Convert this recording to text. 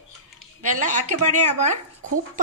বেলা একেবারে আবার খুব।